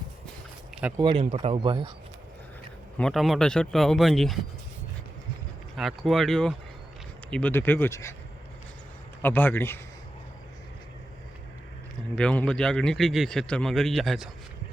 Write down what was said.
આ કુવાડીના પટા ઊભા છે, મોટા મોટા છોટા ઊભા છે. આ કુવાડીઓ એ બધું ભેગું છે. અભાગણી ભેહું બધી આગળ નીકળી ગઈ, ખેતરમાં ગરી જાય તો.